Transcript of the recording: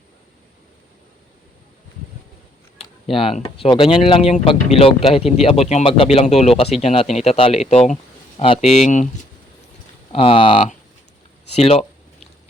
Yan. So, ganyan lang yung pagbilog kahit hindi abot yung magkabilang dulo kasi dyan natin itatali itong ating silo.